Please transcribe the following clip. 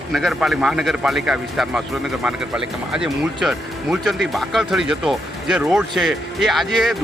નગરપાલિકા મહાનગરપાલિકા વિસ્તારમાં, સુરેન્દ્રનગર મહાનગરપાલિકામાં આજે મૂલચંદથી બાકરથળી જતો જે રોડ છે એ આજે